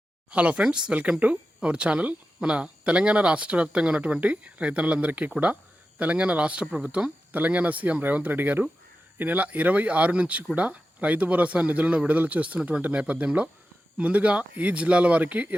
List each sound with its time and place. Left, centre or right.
0.3 s speech: right